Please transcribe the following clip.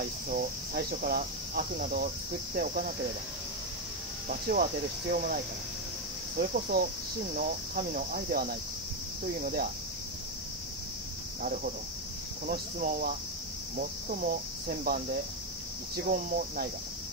いっそ最初から悪などを作っておかなければ、罰を当てる必要もないから、それこそ真の神の愛ではないかというのである。なるほど。この質問は最も千番で一言もないが。